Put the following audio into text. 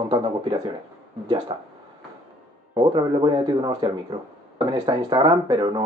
Montando conspiraciones. Ya está. Otra vez le voy a meter una hostia al micro. También está Instagram, pero no.